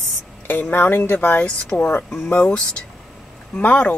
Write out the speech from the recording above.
A mounting device for most models.